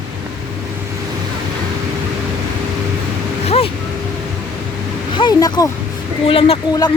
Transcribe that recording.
Hay! Hay, nako. Kulang na kulang.